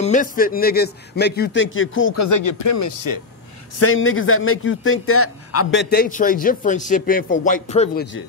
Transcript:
Misfit niggas make you think you're cool because of your penmanship. Same niggas that make you think that, I bet they trade your friendship in for white privileges.